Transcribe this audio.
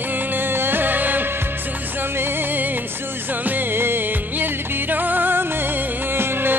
Suzamin, Suzamin, yel biramin.